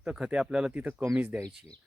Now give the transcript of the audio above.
खते आपल्याला तिथं कमीच द्यायची आहे.